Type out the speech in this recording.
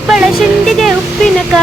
ಬಳ ಶುಂಠಿಗೆ ಉಪ್ಪಿನಕಾಯಿ.